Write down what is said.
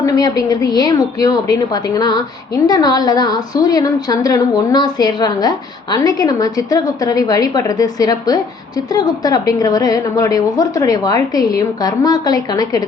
பௌர்ணமி அப்படிங்கிறது ஏன் முக்கியம் அப்படின்னு பார்த்தீங்கன்னா, இந்த நாளில் தான் சூரியனும் சந்திரனும் ஒன்றா சேர்றாங்க. அன்னைக்கு நம்ம சித்திரகுப்தரை வழிபடுறது சிறப்பு. சித்திரகுப்தர் அப்படிங்கிறவர் நம்மளுடைய ஒவ்வொருத்தருடைய வாழ்க்கையிலையும் கர்மாக்களை கணக்கெடுத்து